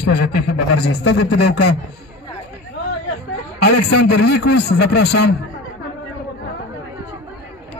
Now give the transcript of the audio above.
Myślę, że ty chyba bardziej z tego pudełka. Aleksander Likus, zapraszam.